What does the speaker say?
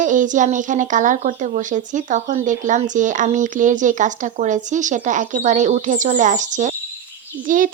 এই যে আমি এখানে কালার করতে বসেছি, তখন দেখলাম যে আমি ক্লের যে কাজটা করেছি সেটা একেবারে উঠে চলে আসছে। যেহেতু।